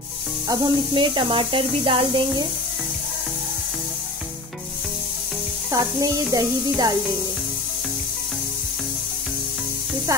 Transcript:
अब हम इसमें टमाटर भी डाल देंगे, साथ में ये दही भी डाल देंगे। ये